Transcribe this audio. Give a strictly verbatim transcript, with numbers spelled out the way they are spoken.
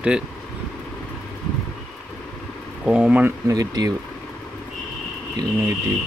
Common negative, ഇത് negative.